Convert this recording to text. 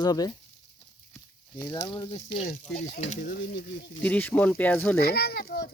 হবে? 30 মন পেঁয়াজ হলে।